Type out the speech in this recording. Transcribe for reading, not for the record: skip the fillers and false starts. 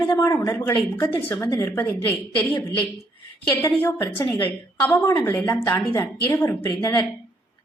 விதமான உணர்வுகளை முகத்தில் சுமந்து நிற்பதென்றே தெரியவில்லை. எத்தனையோ பிரச்சனைகள், அவமானங்கள் எல்லாம் தாண்டிதான் இருவரும் பிரிந்தனர்.